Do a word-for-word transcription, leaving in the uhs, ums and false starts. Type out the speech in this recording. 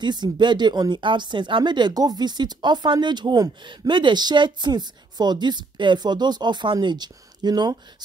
This im birthday on im absence, and make dem go visit orphanage home, make dem share things for this uh, for those orphanage, you know.